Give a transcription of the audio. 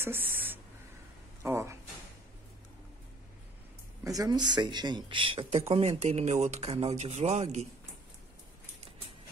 Ó. Mas eu não sei, gente. Até comentei no meu outro canal de vlog.